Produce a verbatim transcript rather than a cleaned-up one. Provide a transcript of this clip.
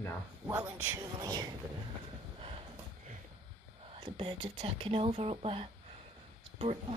Well and truly. The birds have taken over up there. It's brutal.